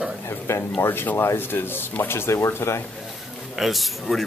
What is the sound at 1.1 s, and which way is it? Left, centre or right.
Speech, left.